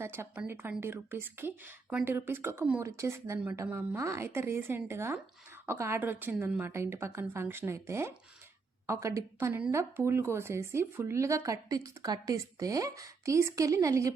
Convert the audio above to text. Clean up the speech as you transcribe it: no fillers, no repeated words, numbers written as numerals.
చెప్పండి? 20 రూపీస్కి ఒక 3 ఇచ్చేసింది అనమాట మా అమ్మ. అయితే రీసెంట్గా ఒక ఆర్డర్ వచ్చిందనమాట, ఇంటి పక్కన ఫంక్షన్ అయితే. ఒక డిప్ప నిండా పూలు కోసేసి ఫుల్గా కట్టిస్తే తీసుకెళ్ళి నలిగి.